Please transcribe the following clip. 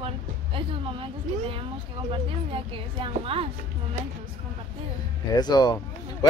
Por estos momentos que tenemos que compartir, o sea, que sean más momentos compartidos. Eso.